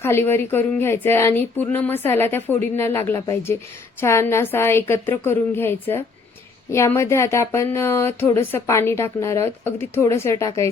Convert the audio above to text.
खालीवरी करून घ्यायचं आणि पूर्ण मसाला त्या फोडींना लागला पाहिजे. छान असा एकत्र करून घ्यायचं. यामध्ये आता आपण थोडंसं पाणी टाकणार आहोत, अगदी थोडंसं टाकायचं.